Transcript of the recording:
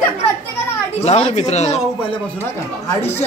लाव रे मित्रा. भाऊ पहिल्यापासून हा का 250.